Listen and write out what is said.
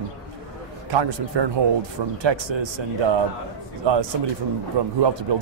Congressman Farenthold from Texas and somebody from who helped to build